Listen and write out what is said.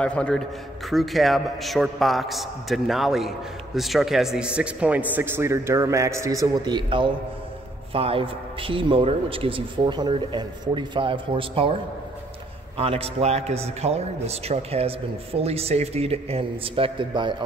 500 Crew Cab Short Box Denali. This truck has the 6.6 liter Duramax diesel with the L5P motor, which gives you 445 horsepower. Onyx black is the color. This truck has been fully safetied and inspected by